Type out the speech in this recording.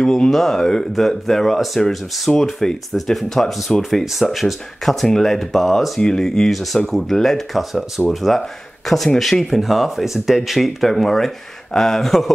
You will know that there are a series of sword feats. There's different types of sword feats, such as cutting lead bars. You use a so-called lead cutter sword for that. Cutting a sheep in half, it's a dead sheep, don't worry.